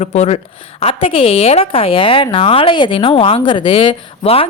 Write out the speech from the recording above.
பொருள். அத்தகைய ஏலக்காயை நாளைய தினம் வாங்குறது.